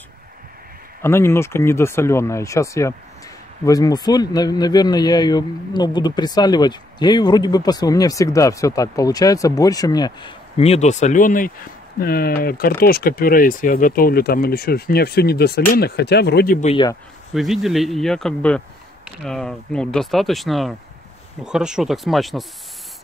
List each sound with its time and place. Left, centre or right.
1.0 s speech: centre; by 16.5 s left
16.6 s speech: left
17.3 s speech: centre